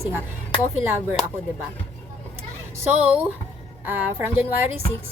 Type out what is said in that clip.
Nga coffee lover ako, 'di ba? So, from January 6.